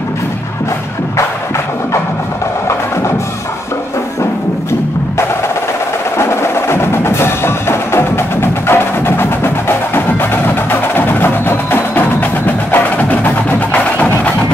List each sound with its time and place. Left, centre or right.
6.1 s wood block: left